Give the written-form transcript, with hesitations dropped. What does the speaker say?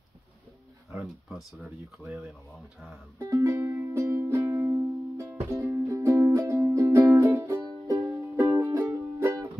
I haven't posted a ukulele in a long time.